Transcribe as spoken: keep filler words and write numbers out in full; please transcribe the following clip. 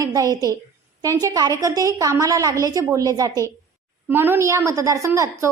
अनेकदा येते. त्यांचे कार्यकर्तेही कामाला लागल्याचे बोलले जाते. म्हणून या मतदारसंघात.